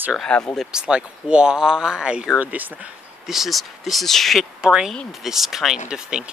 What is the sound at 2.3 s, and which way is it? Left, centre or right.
Speech, right.